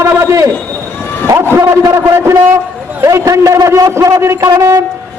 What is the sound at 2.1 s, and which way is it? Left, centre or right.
A man's voice, right.